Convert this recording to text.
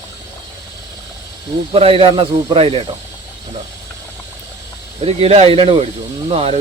Super അയില പറഞ്ഞാൽ super അയില കേട്ടോ. കേട്ടോ, 1 കിലോ അയിലാണ് മേടിച്ചു. ഒന്നും.